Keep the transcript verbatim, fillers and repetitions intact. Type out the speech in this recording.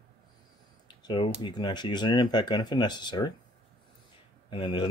So you can actually use an impact gun if necessary. And then there's